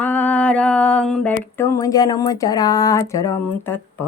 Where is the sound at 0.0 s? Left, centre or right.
Centre.